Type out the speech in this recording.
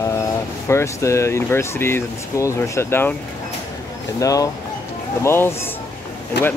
First, the universities and schools were shut down, and now the malls and wet.